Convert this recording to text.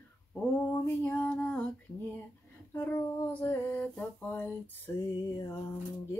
У меня на окне розы — это пальцы ангела.